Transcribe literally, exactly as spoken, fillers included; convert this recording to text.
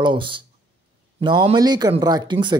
Follows. Normally contracting.